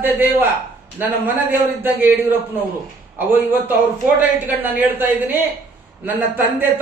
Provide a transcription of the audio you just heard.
ದೇವ, ನನ್ನ ಮನ ದೇವರಿದ್ದಂಗೆ ಯಡಿಯೂರಪ್ಪನವರು. ಇವತ್ತು ಅವ್ರ ಫೋಟೋ ಇಟ್ಕೊಂಡು ನಾನು ಹೇಳ್ತಾ ಇದ್ದೀನಿ, ನನ್ನ ತಂದೆ.